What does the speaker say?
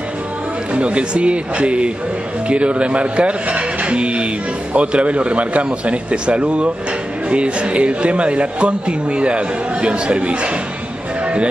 Lo que sí quiero remarcar, y otra vez lo remarcamos en este saludo, es el tema de la continuidad de un servicio. El